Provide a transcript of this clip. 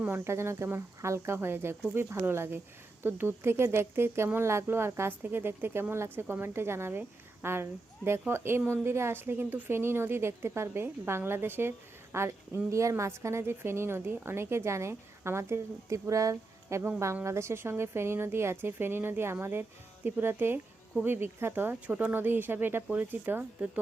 মনটা যেন কেমন হালকা হয়ে যায়, খুবই ভালো লাগে। তো দূর থেকে দেখতে কেমন লাগলো আর কাছ থেকে দেখতে কেমন লাগছে কমেন্টে জানাবে। আর দেখো, এই মন্দিরে আসলে কিন্তু ফেনী নদী দেখতে পারবে। বাংলাদেশের আর ইন্ডিয়ার মাঝখানে যে ফেনী নদী, অনেকে জানে আমাদের ত্রিপুরার এবং বাংলাদেশের সঙ্গে ফেনী নদী আছে। ফেনী নদী আমাদের ত্রিপুরাতে খুবই বিখ্যাত, ছোট নদী হিসাবে এটা পরিচিত। তো।